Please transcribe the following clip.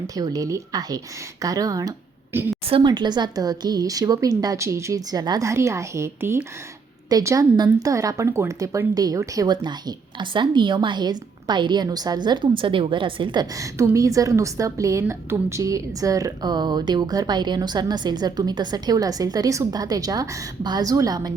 ठेवलेली आहे. कारण असं म्हटलं जातं की शिवपिंडाची जी जलाधारी आहे ती त्याच्यानंतर आपण कोणते पण देव ठेवत नाही, असा नियम आहे. पायरीनुसार जर तुमचं देवघर असेल तर तुम्ही जर नुसतं प्लेन तुमची जर देवघर पायरीनुसार नसेल, जर तुम्ही तसं ठेवलं असेल तरीसुद्धा त्याच्या बाजूला.